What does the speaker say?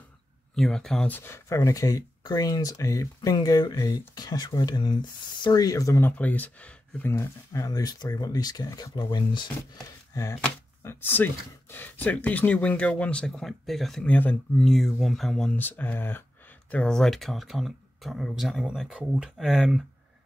Newer cards, 500k greens, a bingo, a cash word, and then three of the Monopolies. Hoping that out of those three we'll at least get a couple of wins. Let's see. So these new Wingo ones, they're quite big. I think the other new £1 ones, they're a red card. Can't remember exactly what they're called.